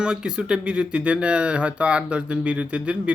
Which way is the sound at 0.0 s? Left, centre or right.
Centre.